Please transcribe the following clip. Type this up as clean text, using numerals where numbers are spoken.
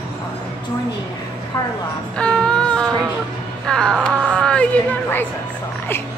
Joining Carla in training. Oh, you got my process, so.